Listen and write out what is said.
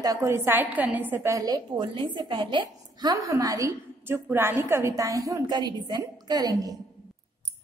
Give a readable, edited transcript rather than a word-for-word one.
को रिसाइट करने से पहले, बोलने से पहले हम हमारी जो पुरानी कविताएं हैं उनका रिवीजन करेंगे।